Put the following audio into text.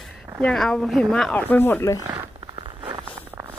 ยังเอาหิมะออกไปหมดเลย